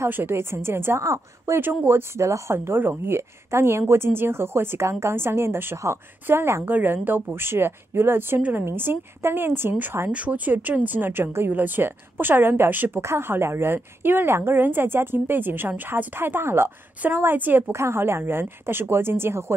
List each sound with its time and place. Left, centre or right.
0.1 s a woman's voice: right
1.6 s a woman's voice: right
2.2 s a woman's voice: right
8.4 s speech: right
8.6 s a woman's voice: right